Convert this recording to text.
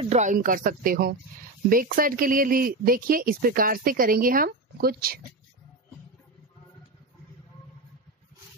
Drawing कर सकते हो। बैक साइड के लिए देखिए इस प्रकार से करेंगे हम कुछ।